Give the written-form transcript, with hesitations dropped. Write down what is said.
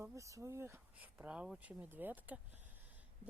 Робить свою справу, чи медведка.